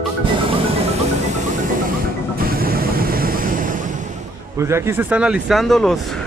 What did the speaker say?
Pues ya aquí se están alistando los